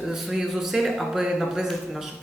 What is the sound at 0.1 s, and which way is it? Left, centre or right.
Speech, centre.